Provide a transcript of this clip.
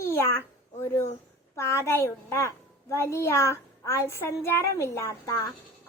ഒരു പാതയുണ്ട്. വലിയ ആൾസഞ്ചാരമില്ലാത്ത.